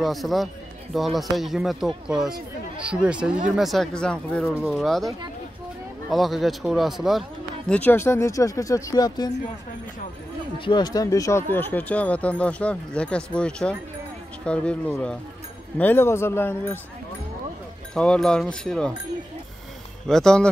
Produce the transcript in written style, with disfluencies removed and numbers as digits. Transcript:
Xudo xohlasa 29, shu bersa 28 ham qilib beraveradi. Aloqaga chiqaverasizlar. Necha yoshdan necha yoshgacha tushyapti endi? 3 yoshdan 5-6 yoshgacha vatandoshlar zakaz bo'yicha chiqarib berilaveradi. Mayli, bozorlarni bersin. Tovarlarimiz xiro. Vatandosh.